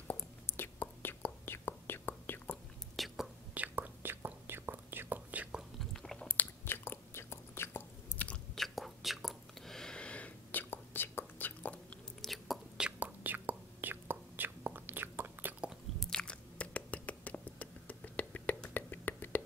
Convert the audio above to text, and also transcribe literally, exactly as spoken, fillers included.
Tico, tico, tico, tico, tico, tico, tico, tico, tico, tico, tico, tico, tico, tico, tico, tico, tico, tico, tico, tico, tico, tico, tico, tico.